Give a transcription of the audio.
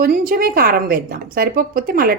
కొంచెమే కారం వేద్దాం, సరిపోకపోతే మళ్ళీ.